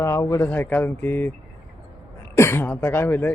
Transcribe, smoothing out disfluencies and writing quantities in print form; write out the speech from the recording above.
अवघडच आहे, कारण की आता काय होईल.